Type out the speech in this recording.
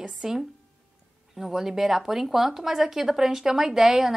Assim, não vou liberar por enquanto, mas aqui dá pra gente ter uma ideia, né?